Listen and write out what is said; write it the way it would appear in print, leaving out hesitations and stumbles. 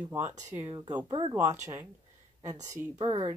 Want to go bird watching and see birds.